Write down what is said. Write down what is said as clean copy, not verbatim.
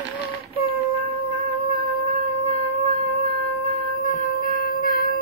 (no speech)